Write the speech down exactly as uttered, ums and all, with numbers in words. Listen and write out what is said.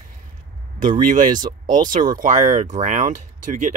The relays also require a ground to get